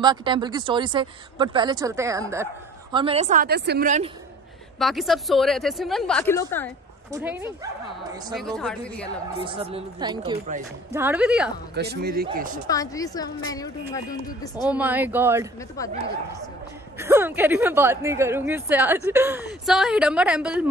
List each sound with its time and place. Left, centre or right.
0.0 s speech: centre
4.7 s a woman's voice: centre
7.1 s speech: centre
8.5 s a woman's voice: centre
9.4 s speech: centre
11.7 s speech: right
12.6 s speech: centre
14.7 s a woman's voice: centre
17.0 s a woman's voice: centre